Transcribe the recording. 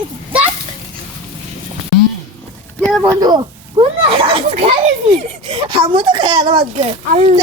বন্ধু, আমি তো খাই আলাম আজকে।